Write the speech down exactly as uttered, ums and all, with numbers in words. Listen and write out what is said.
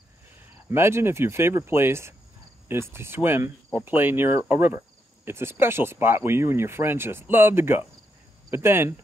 Imagine if your favorite place is to swim or play near a river. It's a special spot where you and your friends just love to go. But then,